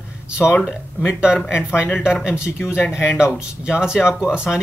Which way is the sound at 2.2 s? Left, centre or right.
Centre.